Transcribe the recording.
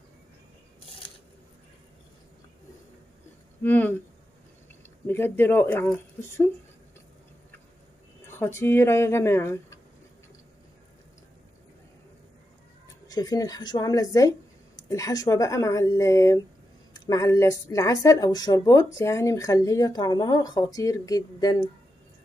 بجد رائعة. بصوا خطيرة يا جماعة. شايفين الحشوه عامله إزاي؟ الحشوه بقى مع العسل أو الشربات، يعني مخليه طعمها خطير جدا.